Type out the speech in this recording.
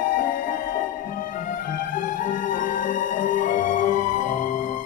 (no speech)